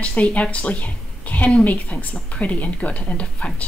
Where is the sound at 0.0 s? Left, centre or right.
Left.